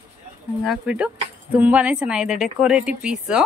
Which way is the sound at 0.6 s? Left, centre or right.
Centre.